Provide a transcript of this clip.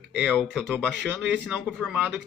é o que eu estou baixando e esse não confirmado que